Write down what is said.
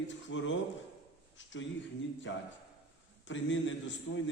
Від хвороб, що їх гнітять. Прийми недостойний.